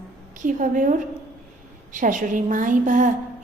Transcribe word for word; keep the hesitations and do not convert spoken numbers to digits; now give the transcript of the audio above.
কি হবে ওর? শাশুড়ি মাই বা।